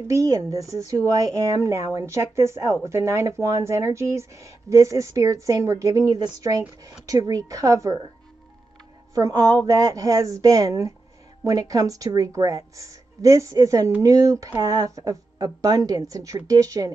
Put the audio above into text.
Be, and this is who I am now. And check this out with the Nine of Wands energies. This is Spirit saying we're giving you the strength to recover from all that has been when it comes to regrets. This is a new path of abundance and tradition.